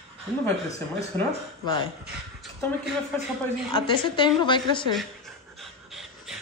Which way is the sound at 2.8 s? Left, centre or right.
Centre.